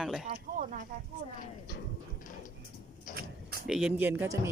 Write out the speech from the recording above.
ากเลย เดี๋ยวเย็นๆก็จะมี